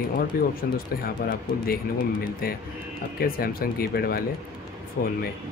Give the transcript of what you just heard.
और भी ऑप्शन दोस्तों यहाँ पर आपको देखने को मिलते हैं आपके सैमसंग कीपैड वाले फ़ोन में।